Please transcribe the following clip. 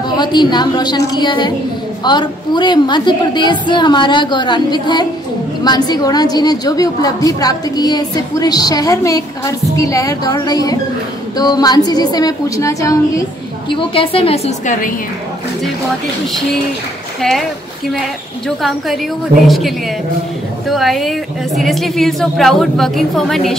बहुत ही नाम रोशन किया है और पूरे मध्य प्रदेश हमारा गौरवान्वित है। मानसी गोणा जी ने जो भी उपलब्धि प्राप्त की है, इससे पूरे शहर में एक हर्ष की लहर दौड़ रही है। तो मानसी जी से मैं पूछना चाहूँगी कि वो कैसे महसूस कर रही हैं। मुझे बहुत ही खुशी है कि मैं जो काम कर रही हूँ वो देश के लिए है। तो I seriously feel so proud working for my nation.